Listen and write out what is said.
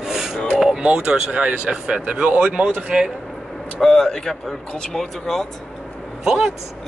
Oh, motors rijden is echt vet. Heb je wel ooit motor gereden? Ik heb een crossmotor gehad. Wat?